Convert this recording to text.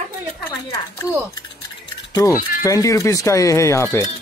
2 20 rupees का ये है यहाँ पे।